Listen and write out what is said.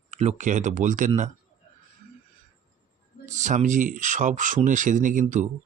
লোককে হয়তো বলতেন না। স্বামীজি সব শুনে সেদিনে কিন্তু